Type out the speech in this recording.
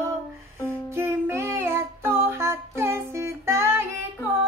君へと果てしない。